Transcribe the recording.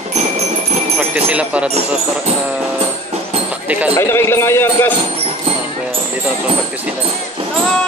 Practice sila para doon sa tactical. Ay, nakaiglangaya, kas. Kaya dito nagpa-practice sila.